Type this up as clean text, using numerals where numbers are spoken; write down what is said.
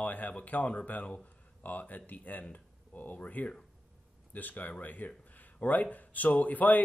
I have a calendar panel at the end over here, this guy right here. All right, so if I